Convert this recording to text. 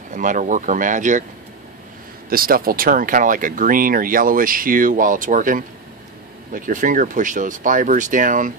And let her work her magic. This stuff will turn kind of like a green or yellowish hue while it's working. Lick your finger, push those fibers down.